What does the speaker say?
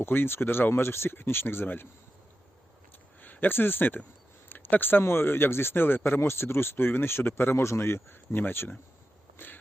Української держави в межах всіх етнічних земель. Як це здійснити? Так само, як здійснили переможці Другої світової війни щодо переможеної Німеччини.